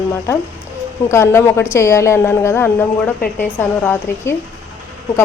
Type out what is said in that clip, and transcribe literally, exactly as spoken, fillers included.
అనమాట. ఇంకా అన్నం ఒకటి చేయాలి అన్నాను కదా, అన్నం కూడా పెట్టేశాను రాత్రికి. ఇంకా.